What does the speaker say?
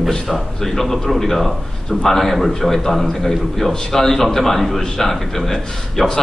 것이다. 그래서 이런 것들을 우리가 좀 반영해 볼 필요가 있다는 생각이 들고요. 시간이 저한테 많이 주어지지 않았기 때문에 역사.